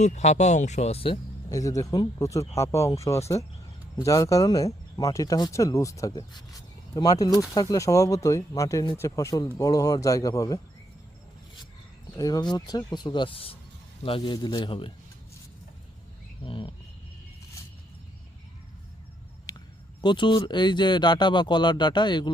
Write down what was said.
ফাঁপা অংশ আছে, এই যে দেখুন প্রচুর ফাঁপা অংশ আছে, যার কারণে মাটিটা হচ্ছে লুজ থাকে। তো মাটি লুজ থাকলে স্বভাবতই মাটির নিচে ফসল বড় হওয়ার জায়গা পাবে। এইভাবে হচ্ছে কচু গাছ লাগিয়ে দিলেই হবে। কচুর এই যে ডাটা বা কলার ডাটা, এগুলো।